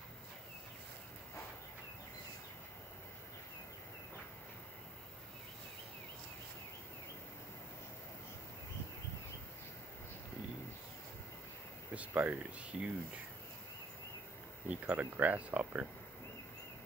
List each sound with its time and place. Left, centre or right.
11.9 s speech: centre
14.7 s speech: centre